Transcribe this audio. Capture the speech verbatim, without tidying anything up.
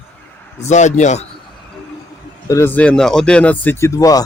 Задня резина одинадцять і два.